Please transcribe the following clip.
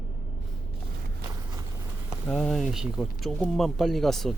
아이, 이거 조금만 빨리 갔어.